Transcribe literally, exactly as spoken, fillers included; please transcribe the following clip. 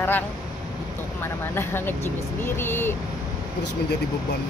Gitu kemana-mana, nge-gym sendiri. Terus menjadi beban.